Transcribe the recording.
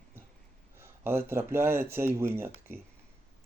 Але трапляються й винятки.